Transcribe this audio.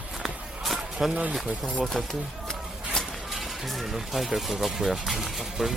잔나비 걸상버섯은 그러면은 사야 될 것 같고요. 딱.